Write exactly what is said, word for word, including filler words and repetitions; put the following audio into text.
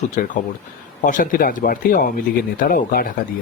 সূত্রের খবর। অশান্তির আঁচ বাড়তেই আওয়ামী লীগের নেতারাও গা ঢাকা দিয়ে।